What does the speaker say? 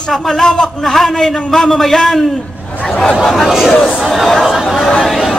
Sa malawak na hanay ng mamamayan.